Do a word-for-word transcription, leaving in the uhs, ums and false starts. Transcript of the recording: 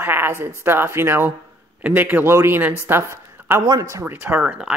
has and stuff, you know, and Nickelodeon and stuff. I want it to return. I